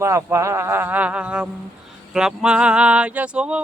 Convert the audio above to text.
ว่าฟาร์ม กลับมายโส